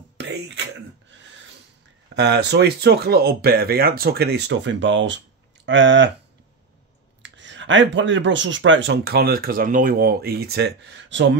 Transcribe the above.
Bacon. So he took a little bit of it. He hasn't took any stuffing balls. I ain't putting any Brussels sprouts on Connor because I know he won't eat it. So